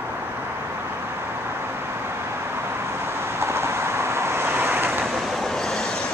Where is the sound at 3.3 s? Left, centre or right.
Right.